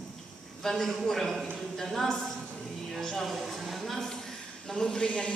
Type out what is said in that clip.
Вони хором йдуть до нас і жалуються на нас. Но ми прийняли.